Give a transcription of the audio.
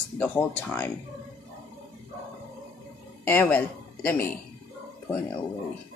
The whole time. And well, let me put it away.